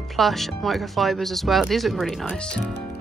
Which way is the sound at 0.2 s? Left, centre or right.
Centre.